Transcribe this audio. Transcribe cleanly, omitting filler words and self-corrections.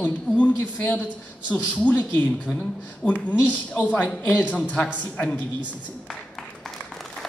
Und ungefährdet zur Schule gehen können und nicht auf ein Elterntaxi angewiesen sind.